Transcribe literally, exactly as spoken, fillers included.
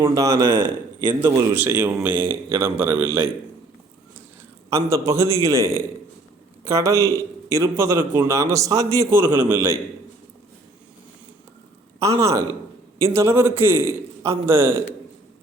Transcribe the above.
உண்டான எந்த ஒரு விஷயமுமே இடம்பெறவில்லை. அந்த பகுதியிலே கடல் இருப்பதற்குண்டான சாத்தியக்கூறுகளும் இல்லை. ஆனால் இந்த அளவிற்கு அந்த.